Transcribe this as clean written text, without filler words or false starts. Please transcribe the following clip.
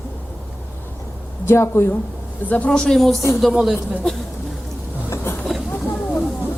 Дякую. Запрошуємо всіх до молитви.